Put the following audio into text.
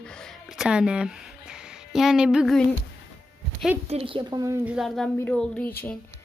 Bir tane. Yani bugün hat-trick yapan oyunculardan biri olduğu için.